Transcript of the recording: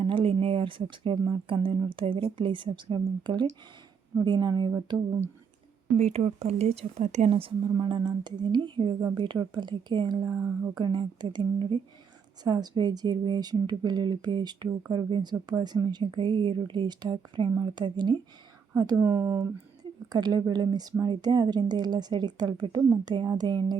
Channel ಇನ್ನೂ ಯಾರು subscribe ಮಾಡ್ಕೊಂಡೆ ನೋಡ್ತಾಯಿದ್ರೆ ಪ್ಲೀಸ್ ಸಬ್ಸ್ಕ್ರೈಬ್ ಮಾಡ್ಕೊಳ್ಳಿ. ನೋಡಿ, ನಾನು ಇವತ್ತು ಬೀಟ್ರೂಟ್ ಪಲ್ಯ, ಚಪಾತಿ, ಅನ್ನ ಸಾಂಬಾರು ಮಾಡೋಣ ಅಂತಿದ್ದೀನಿ. ಇವಾಗ ಬೀಟ್ರೂಟ್ ಪಲ್ಯಕ್ಕೆ ಎಲ್ಲ ಒಗ್ಗರಣೆ ಹಾಕ್ತಾಯಿದ್ದೀನಿ ನೋಡಿ. ಸಾಸಿವೆ, ಜೀರಿಗೆ, ಶುಂಠಿ ಬೆಳ್ಳುಳ್ಳಿ ಪೇಸ್ಟು, ಕರಿಬೇವಿನ ಸೊಪ್ಪು, ಹಸಿಮೆಣ್ಸಿನ್ಕಾಯಿ, ಈರುಳ್ಳಿ ಇಷ್ಟು ಹಾಕಿ ಫ್ರೈ ಮಾಡ್ತಾಯಿದ್ದೀನಿ. ಅದು ಕಡಲೆಬೇಳೆ ಮಿಸ್ ಮಾಡಿದ್ದೆ, ಅದರಿಂದ ಎಲ್ಲ ಸೈಡಿಗೆ ತಳ್ಳಿಬಿಟ್ಟು ಮತ್ತು ಅದೇ ಎಣ್ಣೆ.